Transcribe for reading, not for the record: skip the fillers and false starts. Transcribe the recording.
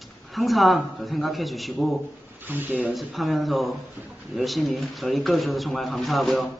항상 저 생각해 주시고 함께 연습하면서 열심히 저를 이끌어 주셔서 정말 감사하고요.